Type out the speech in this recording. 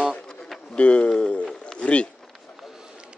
De riz.